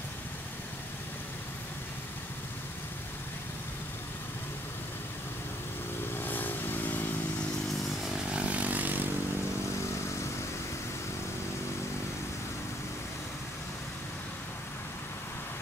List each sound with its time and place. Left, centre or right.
6.1 s vehicle: left
8.3 s vehicle: centre